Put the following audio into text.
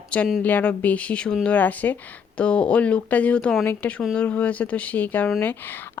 Capture নিলে আরও বেশি সুন্দর আসে। তো ওর লুকটা যেহেতু অনেকটা সুন্দর হয়েছে, তো সেই কারণে।